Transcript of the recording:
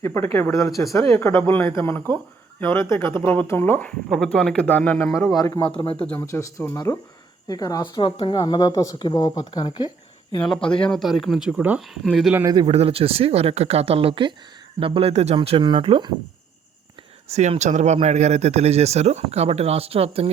ఇప్పటికే విడుదల చేశారు. ఈ యొక్క డబ్బులను అయితే మనకు ఎవరైతే గత ప్రభుత్వంలో ప్రభుత్వానికి ధాన్యాన్ని అమ్మారో వారికి మాత్రమే జమ చేస్తూ ఉన్నారు. ఇక రాష్ట్ర వ్యాప్తంగా అన్నదాత సుఖీభవ పథకానికి ఈ నెల 15వ తారీఖు నుంచి కూడా నిధులు అనేది విడుదల చేసి వారి యొక్క ఖాతాల్లోకి డబ్బులు అయితే జమ చేయనున్నట్లు సీఎం చంద్రబాబు నాయుడు గారు అయితే తెలియజేశారు. కాబట్టి రాష్ట్ర వ్యాప్తంగా.